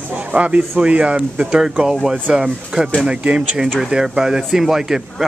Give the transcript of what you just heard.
Obviously, the third goal was could have been a game changer there, but it seemed like it.